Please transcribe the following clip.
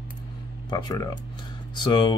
Pops right out. So